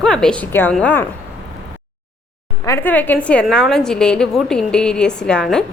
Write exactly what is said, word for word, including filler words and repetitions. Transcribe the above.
അപേക്ഷിക്കാവുന്നതാണ്. അടുത്ത വേക്കൻസി എറണാകുളം ജില്ലയിൽ വുഡ് ഇൻറ്റീരിയേഴ്സിലാണ്.